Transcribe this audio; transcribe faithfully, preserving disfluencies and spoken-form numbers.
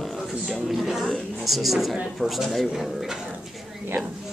uh, who donated it, and this is the type of person they were. Yeah.